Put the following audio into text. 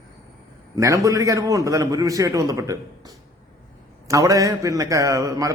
നിലമ്പൂരിൽ എനിക്ക് അനുഭവമുണ്ട്. നിലമ്പൂർ വിഷയമായിട്ട് ബന്ധപ്പെട്ട് അവിടെ പിന്നെ.